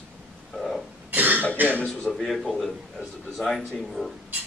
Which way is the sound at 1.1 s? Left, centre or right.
Right.